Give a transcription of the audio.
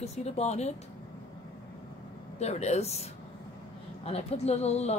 Can see the bonnet. There it is. And I put little